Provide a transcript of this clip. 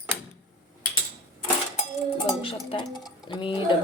बघू शकता मी.